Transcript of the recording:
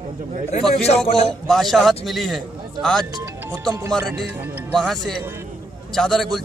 फ़कीरों को बादशाहत मिली है। आज उत्तम कुमार रेड्डी वहाँ से चादर गुल।